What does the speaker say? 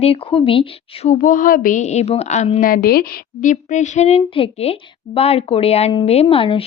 খুবই শুভ হবে এবং আপনাদের ডিপ্রেশনের থেকে বার করে আনবে।